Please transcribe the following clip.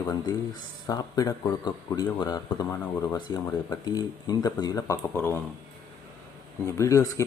வந்து சாப்பிட கொடுக்கக்கூடிய ஒரு அற்புதமான ஒரு வசிய முறையை பற்றி இந்த பதிவில் பார்க்க போகிறோம். கொஞ்சம் வீடியோ ஸ்கிப்.